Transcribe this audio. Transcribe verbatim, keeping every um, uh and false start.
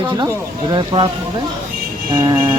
ছিল। এভাবে পড়ার পরে। আহ,